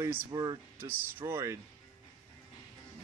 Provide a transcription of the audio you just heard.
Were destroyed.